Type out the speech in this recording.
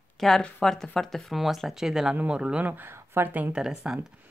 Chiar foarte, foarte frumos la cei de la numărul 1, foarte interesant.